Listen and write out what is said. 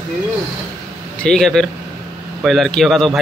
ठीक है, फिर कोई लड़की होगा तो भाई।